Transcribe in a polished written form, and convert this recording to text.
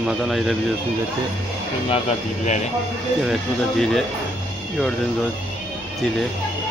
Ayırabiliyorsunuz eti. Bunlar da dilleri. Evet, bu da dili. Gördüğünüz o dili.